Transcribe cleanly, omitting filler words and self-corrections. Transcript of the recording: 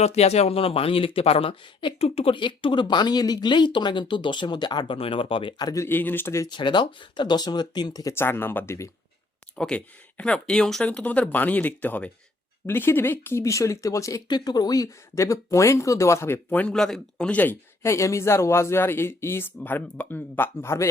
আছে, এমন তোমরা বানিয়ে লিখতে পারো না, একটু একটু করে একটু করে বানিয়ে লিখলেই তোমরা কিন্তু 10-এর মধ্যে 8 বা 9 নম্বর পাবে। আর যদি এই জিনিসটা যদি ছেড়ে দাও, তাহলে 10-এর মধ্যে 3 থেকে 4 নাম্বার দিবে। ওকে, এখন এই অংশটা কিন্তু তোমাদের বানিয়ে লিখতে হবে। লিখে দিবে কি বিষয় লিখতে বলছে, একটু একটু করে ওই দেখবে পয়েন্টগুলো দেওয়া থাকবে, পয়েন্টগুলো অনুযায়ী, হ্যাঁ, am, is, are, was, were, is, ভার্বের।